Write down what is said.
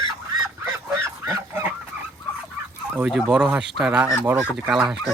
ওই যে বড় হাঁসটা, বড় যে কালা হাঁসটা।